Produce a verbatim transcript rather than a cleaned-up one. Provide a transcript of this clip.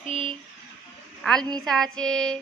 আলমিশা আছে।